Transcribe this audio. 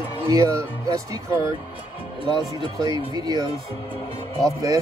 The SD card allows you to play videos off the